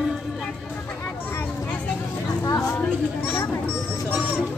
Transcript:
Oo.